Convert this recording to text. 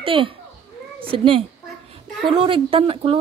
Te, Sydney. Kulurig tan.